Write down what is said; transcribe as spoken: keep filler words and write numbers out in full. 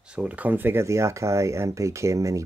So to configure the Akai M P K Mini.